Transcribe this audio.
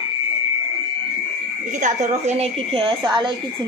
Iki tak taruh kene iki, guys, soalnya iki.